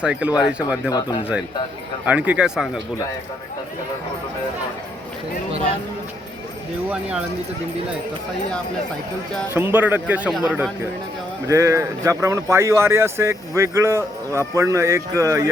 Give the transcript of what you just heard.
सायकलवारीच्या माध्यमातून जाईल. आणखी काय सांगाल, बोला. मान देहू आणि आळंदीच्या दिंडीला आहे, तसाही आपल्या सायकलच्या 100%, 100%. म्हणजे ज्याप्रमाणे पायी वारी असं एक वेगळं आपण एक.